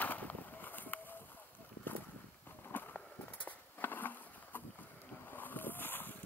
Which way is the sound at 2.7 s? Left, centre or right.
Left.